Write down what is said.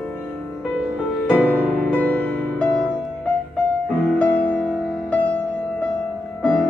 (no speech)